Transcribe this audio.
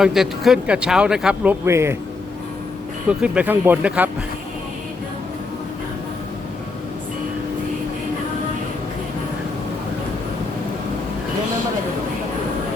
จะขึ้นกระเช้านะครับ ropeway เพื่อขึ้นไปข้างบนนะครับ